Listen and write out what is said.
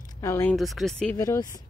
Além dos crucíferos.